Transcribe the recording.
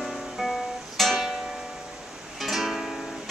(no speech)